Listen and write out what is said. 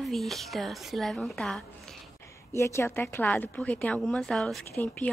Vista, se levantar. E aqui é o teclado, porque tem algumas aulas que tem piano.